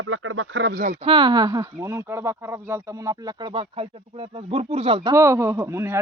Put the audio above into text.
आपला कडबा खराब झालता. हा हा हा म्हणून कडबा खराब झालता, म्हणून आपला कडबा खालच्या तुकड्यातलाच भरपूर झालता. हो हो हो म्हणून ह्या.